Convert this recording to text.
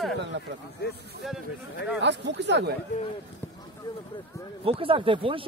Аз какво казах, бе? Какво казах? Да я водиш?